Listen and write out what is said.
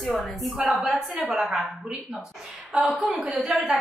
In collaborazione con la Cadbury. No. Comunque devo dire la verità.